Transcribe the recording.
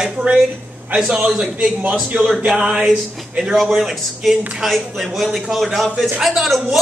Parade, I saw all these like big muscular guys, and they're all wearing like skin tight, flamboyantly colored outfits. I thought it